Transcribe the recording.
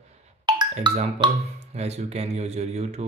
Example, guys, you can use your YouTube.